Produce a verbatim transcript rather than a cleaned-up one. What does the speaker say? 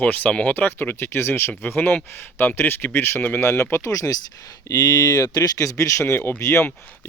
Ж самого трактору, тільки з іншим двигуном. Там трішки більша номінальна потужність і трішки збільшений об'єм.